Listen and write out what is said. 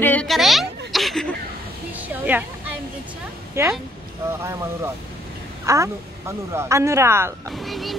Yeah. I'm Richa. Yeah? I am Anurag. Anurag. Anurag.